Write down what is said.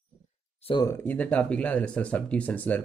So இந்த டாப்பிக்கில் அதில் சில சப்டிவிஷன்ஸில் இருக்கும்.